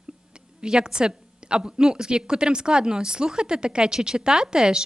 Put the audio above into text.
як це, або, ну, котрим складно слухати таке чи читати.